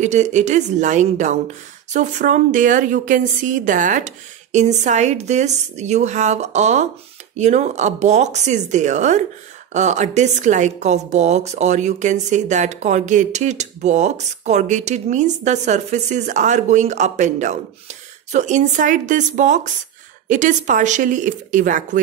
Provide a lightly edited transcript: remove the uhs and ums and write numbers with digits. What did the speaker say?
It is lying down. So from there you can see that inside this you have a, you know, a box is there, a disc like of box, or you can say that corrugated box. Corrugated means the surfaces are going up and down. So inside this box, it is partially evacuated.